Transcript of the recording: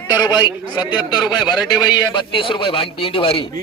रुपये, 77 रुपये भराटे बाई, 32 रुपये भेंडी भारी.